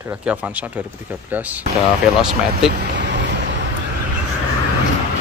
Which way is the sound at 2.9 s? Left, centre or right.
Right.